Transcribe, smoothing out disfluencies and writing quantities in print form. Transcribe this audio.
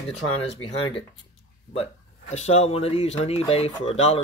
Magnetron is behind it. But I saw one of these on eBay for $1.